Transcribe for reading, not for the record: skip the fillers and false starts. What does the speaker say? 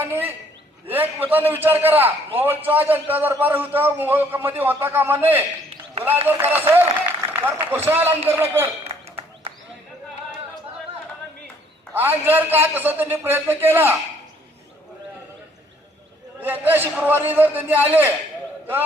आणि एक मताने विचार करा, मोहोळचा जनता दरबार होता, मोहोळ मध्ये होता कामा नये. तुला जर करा असेल तर तू खुशाल अंतरला कर. आणि जर का तसं त्यांनी प्रयत्न केला, येत्या शुक्रवारी जर त्यांनी आले तर.